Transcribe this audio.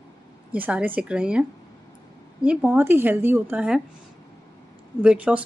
ये सारे सिक रहे हैं। ये बहुत ही हेल्दी होता है, वेट लॉस।